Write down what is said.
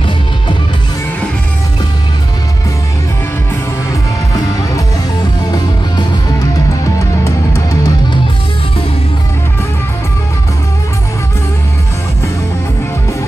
(no speech)